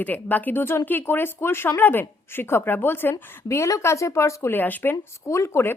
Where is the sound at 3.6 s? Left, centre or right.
Left.